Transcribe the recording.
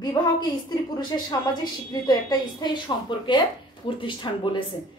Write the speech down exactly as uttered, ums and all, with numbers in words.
বিবাহকে স্ত্রী পুরুষের সামাজিক স্বীকৃত একটা স্থায়ী সম্পর্কের প্রতিষ্ঠান বলেছে।